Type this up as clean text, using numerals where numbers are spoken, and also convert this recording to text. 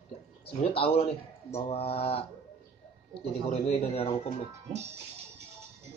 Ya, sebenarnya tahu lah nih bahwa jadi guru ini dari orang hukum nih.